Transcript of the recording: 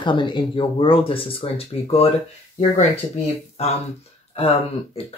Coming in your world. This is going to be good. You're going to be